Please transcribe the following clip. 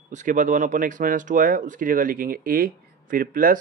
उसके बाद 1 upon x minus 2 आया, उसकी जगह लिखेंगे ए, फिर प्लस।